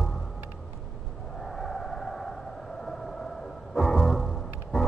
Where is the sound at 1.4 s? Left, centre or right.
Centre.